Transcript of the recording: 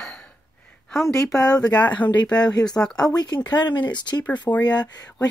Home Depot, the guy at Home Depot, he was like, oh, we can cut them and it's cheaper for you.